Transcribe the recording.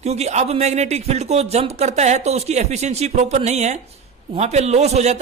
क्योंकि अब magnetic field को जंप करता है तो उसकी एफिशिएंसी प्रॉपर नहीं है, वहां पे लॉस हो जाता।